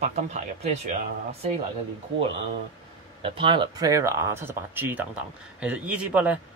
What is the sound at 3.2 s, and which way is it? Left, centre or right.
Speech, right.